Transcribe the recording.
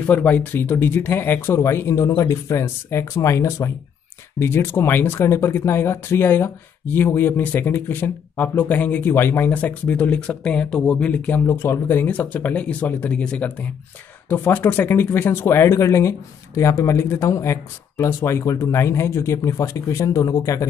Differ by 3, तो digit है x और y, इन दोनों का difference x minus y, digits को माइनस करने पर कितना आएगा, 3 आएगा। ये हो गई अपनी सेकंड इक्वेशन। आप लोग कहेंगे कि y minus x भी तो लिख सकते हैं, तो वो भी लिख के हम लोग सॉल्व करेंगे। सबसे पहले इस वाले तरीके से करते हैं। तो फर्स्ट और सेकंड इक्वेशंस को ऐड कर लेंगे। तो यहाँ पे मैं लिख देता हूँ x plus y equal to 9 है, जो कि अपनी फर्स्ट इक्वेशन, दोनों को क्या करेंगे।